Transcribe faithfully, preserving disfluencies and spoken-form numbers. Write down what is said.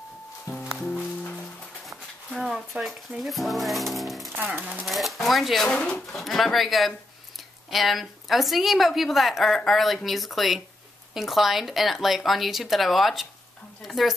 No, it's like, maybe it's lower. I don't remember it. I warned you, I'm not very good. And I was thinking about people that are, are like musically inclined and like on YouTube that I watch. There's